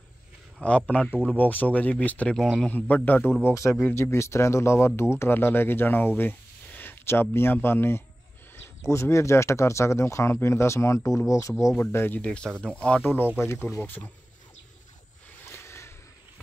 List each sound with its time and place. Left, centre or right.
0.6 s a man's voice: left
3.9 s a man's voice: left
8.8 s speech: left
11.8 s a man's voice: left
12.2 s speech: centre
13.0 s a man's voice: left
13.5 s speech: left
13.7 s a man's voice: left
15.4 s a sound: left